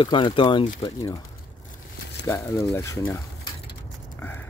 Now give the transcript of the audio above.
Crown of thorns, but you know, it's got a little extra now.